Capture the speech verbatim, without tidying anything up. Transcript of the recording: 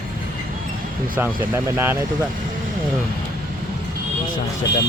เพิ่งสร้างเสร็จได้ไม่นานนะทุกท่านเออ เพิ่งสร้างเสร็จได้